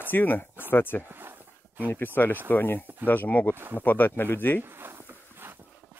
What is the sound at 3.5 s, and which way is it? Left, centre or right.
Speech, right.